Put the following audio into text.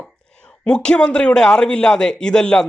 മുഖ്യമന്ത്രിയുടെ അറിവില്ലാതെ ഇതെല്ലാം.